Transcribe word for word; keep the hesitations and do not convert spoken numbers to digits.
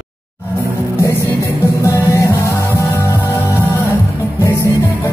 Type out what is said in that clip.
Jy is diep in my hart. Jy is diep.